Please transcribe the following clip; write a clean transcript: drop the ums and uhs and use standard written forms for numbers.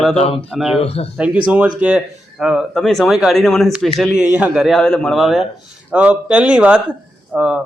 તો અને thank you so much કે તમે સમય કાઢીને મને સ્પેશિયલી અહીંયા ઘરે આવેલા, મળવા આવ્યા. પહેલી વાત.